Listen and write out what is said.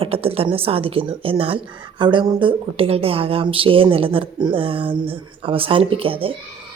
ഘട്ടത്തിൽ തന്നെ സാധിക്കുന്നു. എന്നാൽ അവിടെ കൊണ്ട് കുട്ടികളുടെ ആകാംക്ഷയെ അവസാനിപ്പിക്കാതെ.